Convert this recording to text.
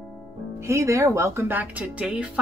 Hey there, welcome back to day